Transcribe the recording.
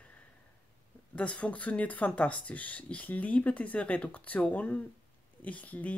Das funktioniert fantastisch. Ich liebe diese Reduktion. Ich liebe